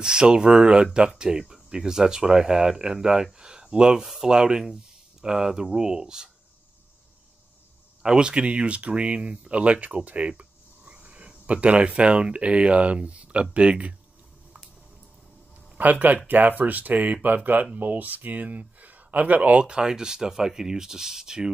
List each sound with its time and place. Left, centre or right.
0.0 s speech: centre
8.0 s speech: centre
15.8 s speech: right
19.6 s speech: centre